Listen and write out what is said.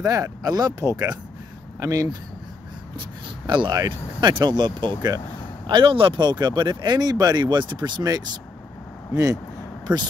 That. I love polka. I mean, I lied. I don't love polka. I don't love polka, but if anybody was to persuade